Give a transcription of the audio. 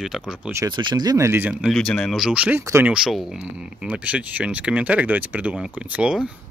И так уже получается очень длинное. Люди, наверное, уже ушли. Кто не ушел, напишите что-нибудь в комментариях. Давайте придумаем какое-нибудь слово.